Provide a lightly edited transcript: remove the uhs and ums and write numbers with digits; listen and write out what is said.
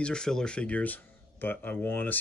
These are filler figures, but I want to